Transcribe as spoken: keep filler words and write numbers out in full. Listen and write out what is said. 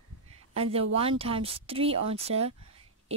And the one times three answer.